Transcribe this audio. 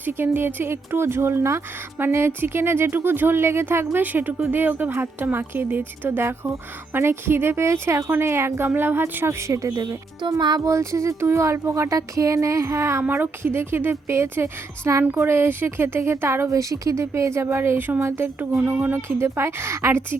Chicken দিয়েছি, একটুও ঝোল না, মানে চিকেনে যেটুকু ঝোল লেগে থাকবে সেটুকু দিয়ে ওকে ভাতটা মাখিয়ে দিয়েছি। তো দেখো মানে খিদে পেয়েছে, এখন এই এক গামলা ভাত সব সেটে দেবে। তো মা বলছে যে তুই অল্প কটা খেয়ে নে। হ্যাঁ, আমারও খিদে খিদে পেয়েছে, স্নান করে এসে খেতে খেতে আরও বেশি খিদে পেয়ে যাবে। আর এই সময় তো একটু ঘন ঘন খিদে পায়। আর।